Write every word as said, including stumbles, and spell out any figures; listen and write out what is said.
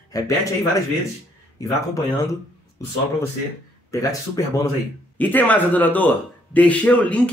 Repete aí várias vezes e vai acompanhando o solo para você pegar esse super bônus aí. E tem mais, adorador. Deixei o link.